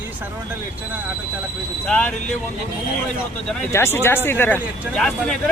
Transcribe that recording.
ಈ ಸರೌಂಡಲ್ಲಿ ಎಷ್ಟು ಜನ ಆಟೋ ಚಾಲಕರು ಇದ್ದೀರಿ? ಸರ್, ಇಲ್ಲಿ ಒಂದು 150 ಜನ ಇದ್ದೀವಿ. ಜಾಸ್ತಿ ಜಾಸ್ತಿ ಇದ್ದಾರೆ. ಜಾಸ್ತಿನೇ ಇದ್ದಾರೆ.